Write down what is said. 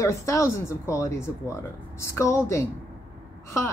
There are thousands of qualities of water. Scalding, hot.